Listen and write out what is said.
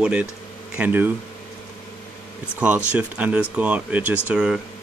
What it can do. It's called shift underscore register.